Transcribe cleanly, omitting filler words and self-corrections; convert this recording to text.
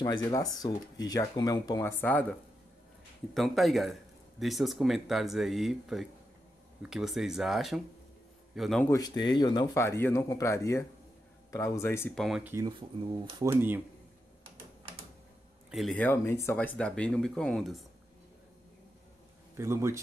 Mas ele assou. E já como é um pão assado, então tá aí, galera. Deixe seus comentários aí o que vocês acham. Eu não gostei, eu não faria, não compraria pra usar esse pão aqui no forninho. Ele realmente só vai se dar bem no micro-ondas. Pelo motivo.